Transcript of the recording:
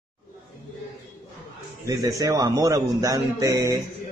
Les deseo amor abundante.